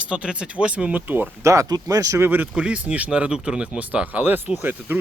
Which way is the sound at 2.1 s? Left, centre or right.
Right.